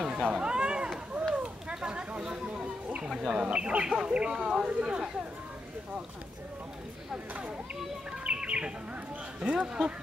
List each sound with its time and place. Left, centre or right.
0.4 s chop: centre
1.3 s chatter: centre
3.0 s speech: centre
3.3 s speech: right
8.2 s bird: right
9.4 s speech: centre